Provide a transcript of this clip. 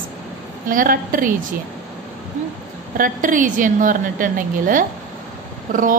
അല്ലെങ്കിൽ റട്ട് region. റട്ട് region എന്ന് പറഞ്ഞിട്ടുണ്ടെങ്കിൽ റോ.